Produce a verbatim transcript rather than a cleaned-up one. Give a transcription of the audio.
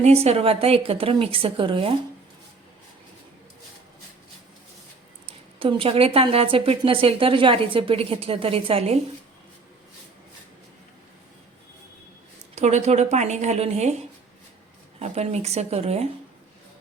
हे सर्व आता एकत्र मिक्स करूया. तुमच्याकडे तांदळाचं पीठ नसेल तर ज्वारीचं पीठ घेतलं तरी चालेल. थोडं थोडं पाणी घालून हे आपण मिक्स करूया.